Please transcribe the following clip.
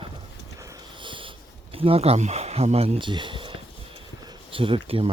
나감 하만지 저렇게.